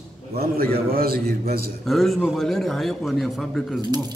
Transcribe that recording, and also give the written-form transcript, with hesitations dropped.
Уанҟагьы ауаа зегьы ирбазаап. Аҩызба Валери ҳәа иҟоу ани афабрика змоу.